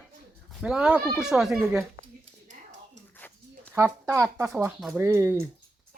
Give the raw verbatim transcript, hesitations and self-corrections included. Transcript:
মেলা কুকুর সহ আছে গে সাতটা আটটা সবা বাবরে।